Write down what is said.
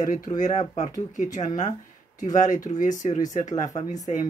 Retrouveras partout que tu en as. Tu vas retrouver ces recettes, la famille, c'est un